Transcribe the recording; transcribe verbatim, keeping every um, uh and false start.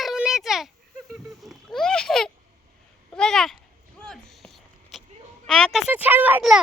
न्यायचं. बघा, आ, कसं छान वाटलं.